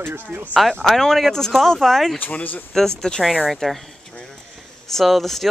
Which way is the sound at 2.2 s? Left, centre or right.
Left.